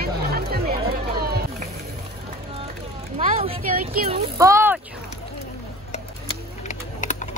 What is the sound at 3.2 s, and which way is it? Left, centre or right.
A woman's voice, right.